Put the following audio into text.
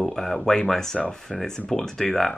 Weigh myself, and it's important to do that.